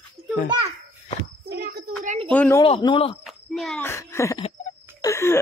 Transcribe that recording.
ओए नोला नोला।